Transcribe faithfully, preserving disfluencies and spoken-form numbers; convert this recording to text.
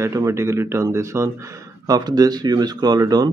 Automatically turn this on. After this, you may scroll it down.